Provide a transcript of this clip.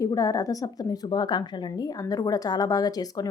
కూడా రథసప్తమి శుభాకాంక్షలు అండి. అందరూ కూడా చాలా బాగా చేసుకొని.